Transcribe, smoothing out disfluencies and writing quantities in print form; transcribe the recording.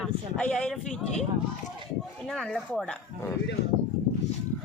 5000 feet. പിന്നെ നല്ല കോട.